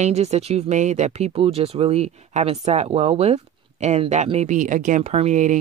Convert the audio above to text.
Changes that you've made that people just really haven't sat well with. And that may be, again, permeating.